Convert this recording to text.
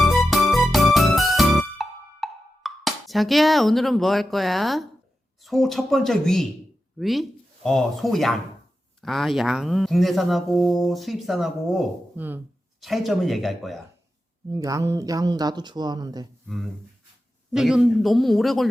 자기야, 오늘은 뭐 할 거야? 소 첫 번째 위. 위? 소양. 아, 양. 국내산하고 수입산하고 응. 차이점을 얘기할 거야. 양 나도 좋아하는데. 근데 이건 너무 오래 걸려.